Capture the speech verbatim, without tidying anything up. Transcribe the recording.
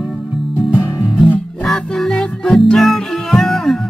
Nothing left but dirt here.